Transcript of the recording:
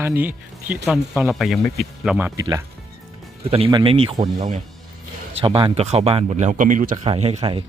านนี้ที่ตอนเราไปยังไม่ปิดเรามาปิดละ คือตอนนี้มันไม่มีคนแล้วไง ชาวบ้านก็เข้าบ้านหมดแล้วก็ไม่รู้จะขายให้ใคร